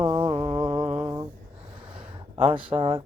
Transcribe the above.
আশা।